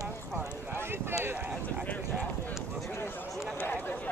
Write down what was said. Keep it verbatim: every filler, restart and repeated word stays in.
Card. I just got the address. I get the address. We got the address.